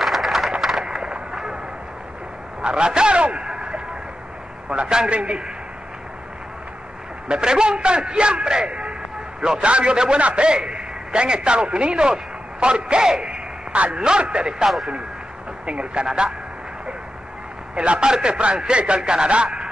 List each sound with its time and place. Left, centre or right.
0.0 s a sound: centre
0.5 s wood: centre
2.6 s a man's voice: right
7.2 s a man's voice: centre
13.9 s a man's voice: right
15.6 s a man's voice: right
17.7 s a man's voice: right